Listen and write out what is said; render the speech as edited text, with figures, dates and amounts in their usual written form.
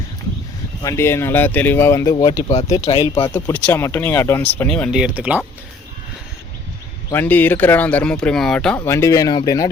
வண்டியை நல்லா தெளிவாக வந்து ஓட்டி பார்த்து ட்ரையல் பார்த்து பிடிச்சா மட்டும் நீங்கள் அட்வான்ஸ் பண்ணி வண்டி எடுத்துக்கலாம். வண்டி இருக்கிற இடம் தருமபுரி மாவட்டம். வண்டி வேணும் அப்படின்னா.